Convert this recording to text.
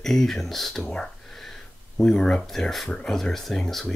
Asian store. We were up there for other things. We